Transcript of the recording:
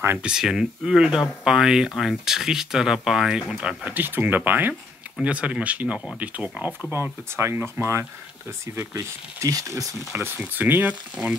Ein bisschen Öl dabei, ein Trichter dabei und ein paar Dichtungen dabei. Und jetzt hat die Maschine auch ordentlich Druck aufgebaut. Wir zeigen nochmal, dass sie wirklich dicht ist und alles funktioniert. Und